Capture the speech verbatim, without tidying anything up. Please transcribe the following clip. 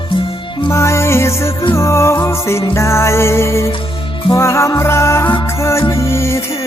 ไม่สึกหลอสิ่งใด ความรักเคยมีแค่